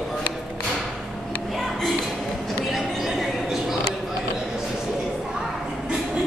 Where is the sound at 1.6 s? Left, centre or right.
Centre.